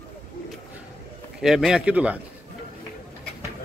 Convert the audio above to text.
Que é bem aqui do lado.